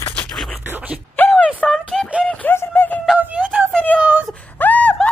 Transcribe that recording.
Anyway, son, keep eating kids and making those YouTube videos.